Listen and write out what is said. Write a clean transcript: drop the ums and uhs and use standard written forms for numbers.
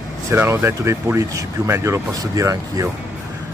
Se l'hanno detto dei politici, più meglio lo posso dire anch'io.